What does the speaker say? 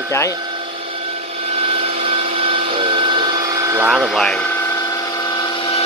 Trái. Lá là vàng.